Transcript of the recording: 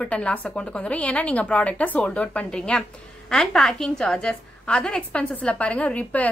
And loss அக்கௌண்ட்டுக்கு வந்துடும். ஏன்னா நீங்க ப்ராடக்ட்டை சோல்ட் அவுட் பண்றீங்க. And packing charges. Other எக்ஸ்பென்சஸ்ல பாருங்க,